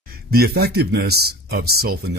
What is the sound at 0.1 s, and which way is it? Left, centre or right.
Speech, right.